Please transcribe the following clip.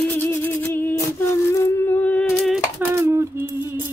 눈물 방울이.